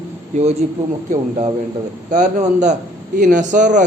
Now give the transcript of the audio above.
യോജിപ്പും ഒക്കെ ഉണ്ടാവേണ്ടത്. കാരണം എന്താ? ഈ നസറ.